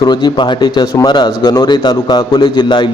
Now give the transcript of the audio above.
रोजी पहाटेच्या सुमारास गणोरे, तालुका अकोले, जिल्हा.